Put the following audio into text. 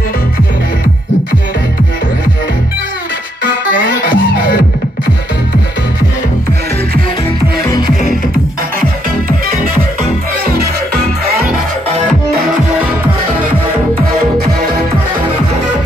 (no speech)